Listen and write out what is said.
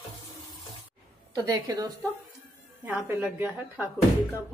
तो देखिए दोस्तों, यहाँ पे लग गया है ठाकुर जी का।